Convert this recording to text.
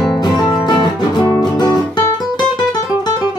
(no speech)